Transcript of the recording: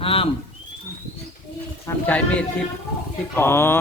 ห้ามใช้มีดที่ปอก อ๋อ